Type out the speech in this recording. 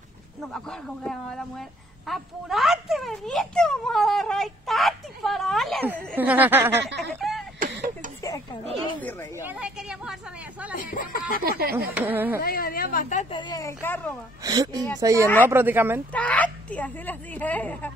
No me acuerdo cómo se llamaba la mujer. Apurate, venite, vamos a dar ay, Tati, parale. Y ella no se quería mojar sola ella sola. No, yo venía bastante bien en el carro, va. Se llenó prácticamente. Tati, así le hacía ella.